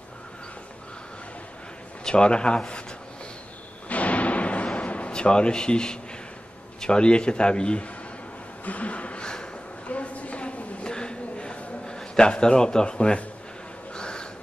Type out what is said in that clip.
4 7 4 6 4 1 طبیعی. دفتر آبدارخونه.